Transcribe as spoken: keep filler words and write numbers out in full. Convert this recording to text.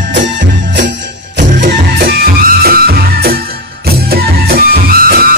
(no speech)